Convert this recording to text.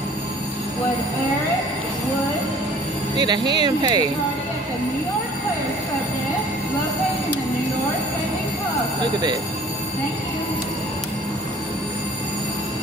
Would Eric Wood Need a hand pay. Party at the New York Players Club desk, located in the New York Gaming Plaza. Look at that. Thank you.